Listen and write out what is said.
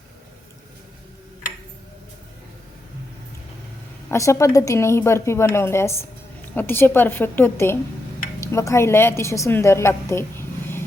अशा पद्धतीने ही बर्फी बनवल्यास अतिशय परफेक्ट होते व खायलाही अतिशय सुंदर लागते.